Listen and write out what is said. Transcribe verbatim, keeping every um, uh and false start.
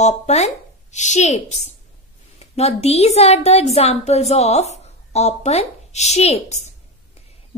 Open shapes. Now these are the examples of open shapes.